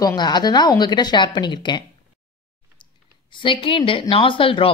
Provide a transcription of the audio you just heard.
அதை தான் உங்ககிட்ட ஷேர் பண்ணியிருக்கேன். Second, nasal drop.